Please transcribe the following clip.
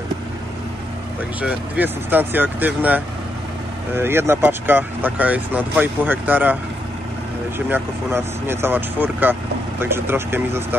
Także dwie substancje aktywne. Jedna paczka taka jest na 2,5 hektara. Ziemniaków u nas niecała czwórka, także troszkę mi zostało.